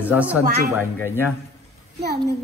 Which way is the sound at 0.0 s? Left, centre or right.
Centre.